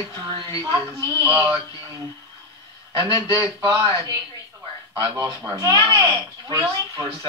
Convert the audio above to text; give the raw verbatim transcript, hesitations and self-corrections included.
Fuck Three is me. fucking. And then day five. Day three's the worst. I lost my mind. Damn it! Really? For, for.